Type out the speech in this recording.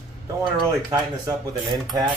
Don't want to really tighten this up with an impact.